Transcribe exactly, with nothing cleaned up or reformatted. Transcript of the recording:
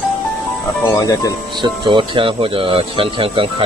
啊，蜂王在这里，是昨天或者前天刚开。